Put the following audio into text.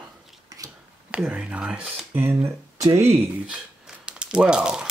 Very nice indeed. Well,